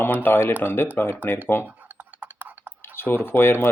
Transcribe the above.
Common toilet வந்து provide பண்ணியிருக்கோம். So ஒரு ஃபோயர் மாதிரி.